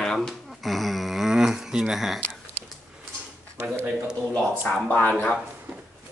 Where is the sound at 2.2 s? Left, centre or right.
Left.